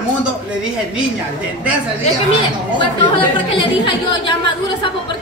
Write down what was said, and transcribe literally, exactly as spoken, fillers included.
Mundo le dije niña, desde ese día. Es que mire, pues todo porque le dije yo ya maduro, sapo, porque